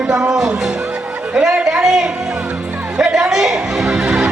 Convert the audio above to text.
போயிட்டாங்களோ? A Danny, A Danny.